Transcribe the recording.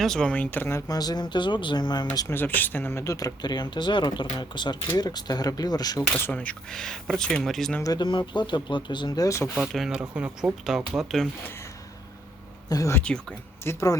З вами інтернет-магазин МТЗОК. Займаємось ми запчастинами до тракторів МТЗ, роторної косарки Вірекс та граблів Решилка Сонечко. Працюємо різними видами оплати, оплатою з НДС, оплатою на рахунок ФОП та оплатою готівкою. Відправляємо.